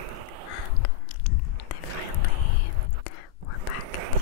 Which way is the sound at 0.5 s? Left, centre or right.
Left.